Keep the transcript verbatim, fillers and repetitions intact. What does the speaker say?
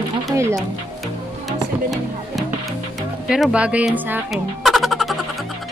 Okay lang. Seven and a half. Pero bagay yan sa akin.